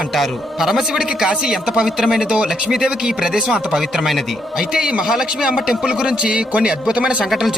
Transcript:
అంటారు. పరమశివుడికి కాశీ ఎంత పవిత్రమైనదో లక్ష్మీదేవికి ఈ ప్రదేశం అంత పవిత్రమైనది. అయితే ఈ మహాలక్ష్మి అమ్మ టెంపుల్ గురించి కొన్ని అద్భుతమైన సంఘటనలు.